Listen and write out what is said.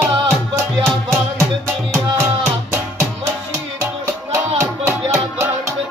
په بیابان د دنیا، مشي تشنا په بیابان د.